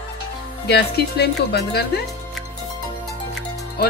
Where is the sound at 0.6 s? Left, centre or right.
Left.